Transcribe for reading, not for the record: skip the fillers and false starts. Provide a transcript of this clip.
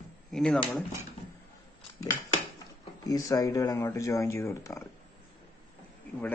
ഇനി നമ്മൾ ഈ സൈഡുകൾ അങ്ങോട്ട് ജോയിൻ ചെയ്ത് കൊടുത്താൽ മതി. ഇവിടെ.